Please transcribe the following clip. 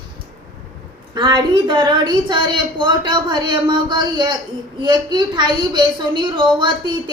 आडी दरडी चरे पोट भरे, मग एकी ठायी बेसोनी रोवती.